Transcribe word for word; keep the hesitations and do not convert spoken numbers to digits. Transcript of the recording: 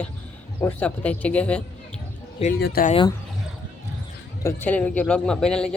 ઓછા બધા જગ્યા છે. હિલ જતા આવ્યો. તો છેલ્લે બ્લોગમાં બને લેજો.